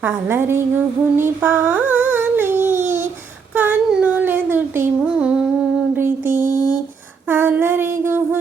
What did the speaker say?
అలరి గుహుని పాలై కన్నులెదుటి మూరితి అలరి.